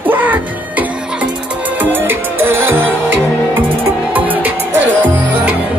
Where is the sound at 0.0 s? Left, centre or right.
Right.